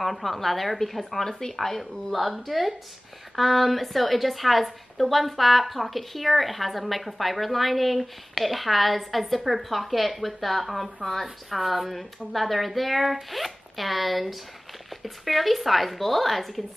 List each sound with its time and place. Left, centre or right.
0.0 s a woman's voice: centre
11.5 s a woman's voice: centre